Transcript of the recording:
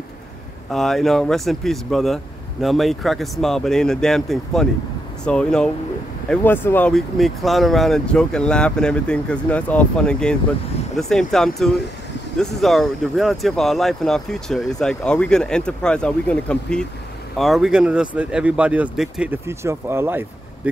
You know, rest in peace, brother. Now, I may crack a smile, but ain't a damn thing funny. So, you know, every once in a while we may clown around and joke and laugh and everything, because, you know, it's all fun and games. But at the same time, too, this is the reality of our life and our future. It's like, are we going to enterprise? Are we going to compete? Are we going to just let everybody else dictate the future of our life?